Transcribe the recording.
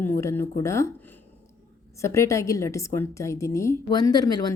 ಮೂರನ್ನು ಕೂಡ ಸಪ್ರೇಟಾಗಿ ಲಟ್ಟಿಸ್ಕೊಳ್ತಾ ಇದ್ದೀನಿ. ಒಂದರ ಮೇಲೆ ಒಂದು.